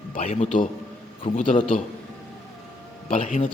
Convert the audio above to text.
భయముతో, కృంగుదలతో, బలహీనత.